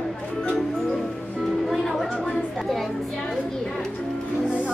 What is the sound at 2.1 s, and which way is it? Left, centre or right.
Chatter, centre.